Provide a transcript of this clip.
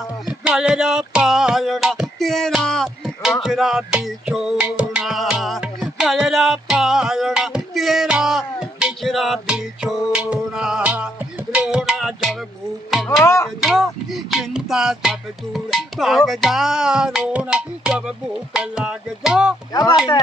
घाल रा पालना तेरा बिछड़ा बिछोना, घाल रा पालना तेरा बिछड़ा बिछोना। रोना जब भूख लाग जा, चिंता सब दूर भाग जा, रोना जब भूख लाग जा। क्या बात है।